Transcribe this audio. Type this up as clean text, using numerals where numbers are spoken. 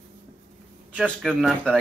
Just good enough that I